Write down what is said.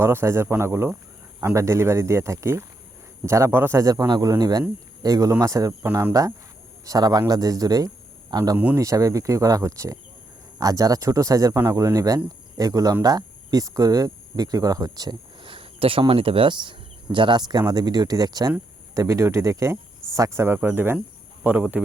বড় সাইজের পোনাগুলো আমরা ডেলিভারি দিয়ে থাকি। যারা বড় সাইজের পোনাগুলো নেবেন, এইগুলো মাছের পোনা আমরা সারা বাংলাদেশ জুড়েই আমরা মুন হিসাবে বিক্রি করা হচ্ছে। আর যারা ছোট সাইজের পোনাগুলো নেবেন, এগুলো আমরা পিস করে বিক্রি করা হচ্ছে। তো সম্মানিত ব্যাস, যারা আজকে আমাদের ভিডিওটি দেখছেন, তো ভিডিওটি দেখে সাবস্ক্রাইব করে দেবেন। পরবর্তী।